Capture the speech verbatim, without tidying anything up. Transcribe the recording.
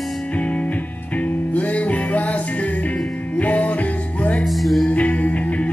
They were asking, what is Brexit?